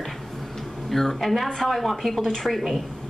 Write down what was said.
And that's how I want people to treat me.